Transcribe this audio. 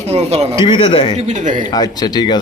টিভিতে দেখে। টিভিতে দেখে। আচ্ছা, ঠিক আছে।